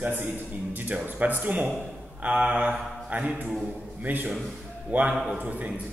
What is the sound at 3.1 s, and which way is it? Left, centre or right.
A man's voice, right.